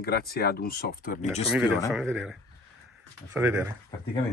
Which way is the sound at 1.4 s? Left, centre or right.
Centre.